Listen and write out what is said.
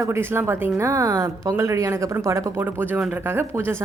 குட்டீஸ்லாம் பார்த்தீங்கன்னா பொங்கல் ரெடி ஆனதுக்கப்புறம் படப்பை போட்டு பூஜை பண்ணுறதுக்காக பூஜை.